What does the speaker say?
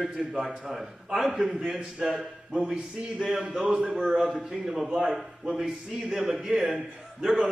By time. I'm convinced that when we see them, those that were of the kingdom of light, when we see them again, they're going